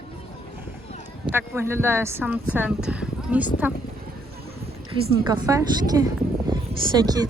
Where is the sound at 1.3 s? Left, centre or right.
Centre.